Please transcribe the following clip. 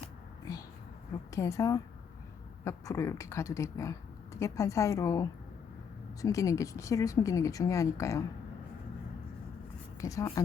이렇게 해서 옆으로 이렇게 가도 되고요. 뜨개판 사이로 숨기는 게, 실을 숨기는 게 중요하니까요. 이렇게 해서.